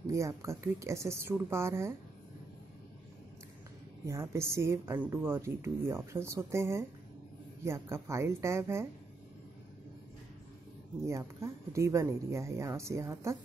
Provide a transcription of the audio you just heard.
ये आपका quick access tool bar है। यहाँ पे सेव, अंडू और रीडू ये ऑप्शंस होते हैं। ये आपका फाइल टैब है। ये आपका रिबन एरिया है, यहाँ से यहाँ तक।